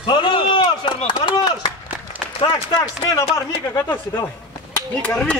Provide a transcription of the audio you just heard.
Хорош, Арман, хорош! Так, смена, бар, Мика, готовься, давай. Мика, рви.